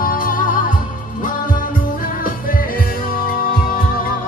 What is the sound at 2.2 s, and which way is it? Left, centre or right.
Music, left.